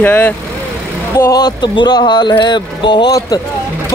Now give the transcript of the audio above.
है, बहुत बुरा हाल है, बहुत।